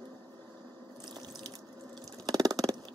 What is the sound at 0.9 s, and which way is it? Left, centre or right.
Water, centre.